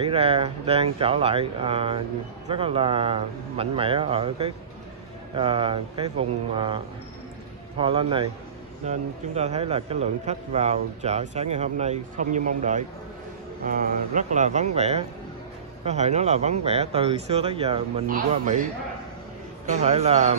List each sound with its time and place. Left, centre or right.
0.0 s a man's voice: centre